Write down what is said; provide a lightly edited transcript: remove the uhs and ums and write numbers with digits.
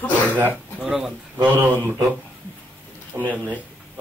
ಹುಡುಗ ಗೌರವ ಅಂದ್ಬಿಟ್ಟು ಸಮಯದಲ್ಲಿ.